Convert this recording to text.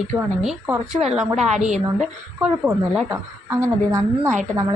ഇരിക്കുവാണെങ്കിൽ കുറച്ച് വെള്ളം കൂടെ ആഡ് ചെയ്യുന്നതുകൊണ്ട് കുഴപ്പമൊന്നുമില്ല കേട്ടോ. അങ്ങനെ അത് നന്നായിട്ട് നമ്മൾ.